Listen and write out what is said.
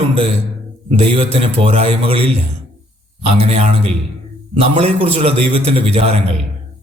ഉണ്ട്, ദൈവത്തിന് പോരായ്മകളില്ല. അങ്ങനെയാണെങ്കിൽ നമ്മളെക്കുറിച്ചുള്ള ദൈവത്തിന്റെ വിചാരങ്ങൾ.